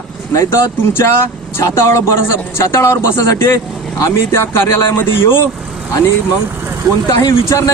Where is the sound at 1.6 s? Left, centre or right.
Left.